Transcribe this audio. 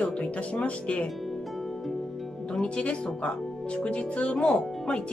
業といたしまして、土日ですとか祝日も、1